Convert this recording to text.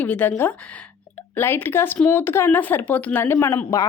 ఈ విధంగా లైట్గా స్మూత్గా అన్నా సరిపోతుందండి. మనం బాగా.